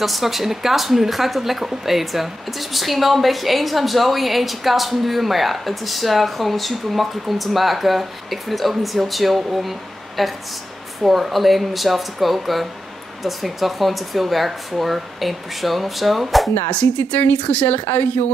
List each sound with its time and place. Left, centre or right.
0.0 s a woman's voice: centre
16.7 s a woman's voice: left